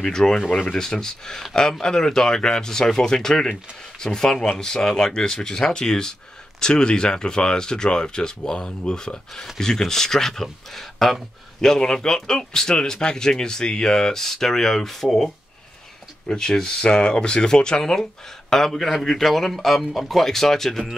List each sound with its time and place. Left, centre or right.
0.0 s speech: centre
16.3 s speech: centre